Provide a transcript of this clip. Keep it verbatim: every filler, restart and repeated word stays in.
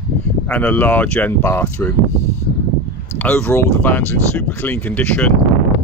and a large end bathroom. Overall, the van's in super clean condition.